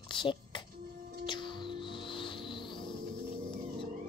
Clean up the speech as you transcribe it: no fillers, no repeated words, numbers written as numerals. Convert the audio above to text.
Check.